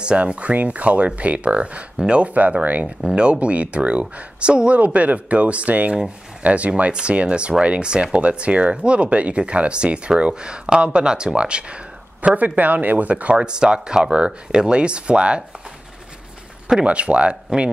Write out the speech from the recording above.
Cream colored paper. No feathering, no bleed through. It's a little bit of ghosting, as you might see in this writing sample that's here. A little bit you could kind of see through, but not too much. Perfect bound it with a cardstock cover. It lays flat, pretty much flat. I mean,